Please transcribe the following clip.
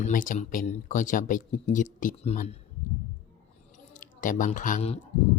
ไม่จำเป็นก็จะไปยึดติดมัน แต่บางครั้ง